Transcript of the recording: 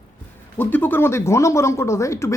উদ্দীপকের মধ্যে ঘ নম্বর অঙ্কটাতে একটু।